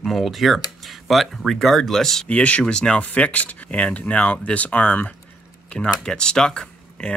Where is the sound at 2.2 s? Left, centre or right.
Left.